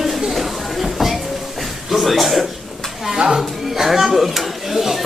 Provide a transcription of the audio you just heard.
Dużo ich, nie? Tak.